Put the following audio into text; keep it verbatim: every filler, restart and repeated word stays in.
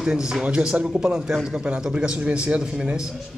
Tem dizer, um adversário que ocupa a lanterna do campeonato, a obrigação de vencer do Fluminense?